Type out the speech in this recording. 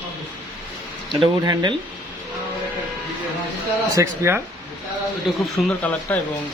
এটা would handle Shakespeare, এটা খুব সুন্দর কালারটা এবং।